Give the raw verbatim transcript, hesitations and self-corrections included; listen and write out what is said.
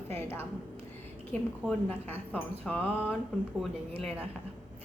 แฟดำ เข้มข้นนะคะสองช้อนพูนๆอย่างนี้เลยนะคะ